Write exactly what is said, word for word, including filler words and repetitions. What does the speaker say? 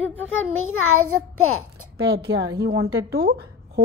People can make that as a pet. Pet, yeah. He wanted to.